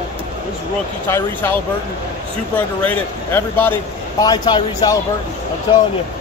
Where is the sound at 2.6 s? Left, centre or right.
Centre.